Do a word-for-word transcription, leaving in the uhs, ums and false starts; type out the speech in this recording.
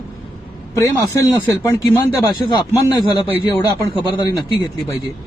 प्रेम असेल नसेल, पण किमान त्या भाषेचा अपमान नाही झाला पाहिजे, एवढं आपण खबरदारी नक्की घेतली पाहिजे.